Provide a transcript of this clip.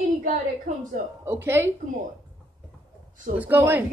Any guy that comes up. Okay. Come on. So let's go in.